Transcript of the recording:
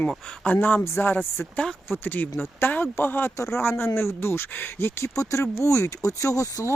А нам зараз це так потрібно, так багато ранених душ, які потребують оцього слова.